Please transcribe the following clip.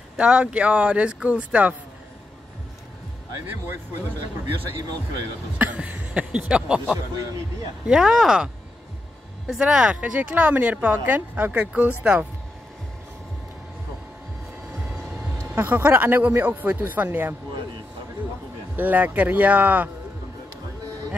Dankie. Ja, dis cool stuff. Hy neem mooi foto's en ek probeer sy e-mail kry dat ons kan. Ja. Dis 'n goeie idee. Ja. Is reg. Is jy klaar, meneer Parkin? Okay, cool stuff. Ek gaan gou 'n ander oomie ook foto's van neem. Lekker, ja.